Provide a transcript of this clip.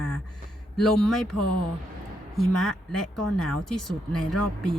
ลมไม่พอ หิมะและก็หนาวที่สุดในรอบปี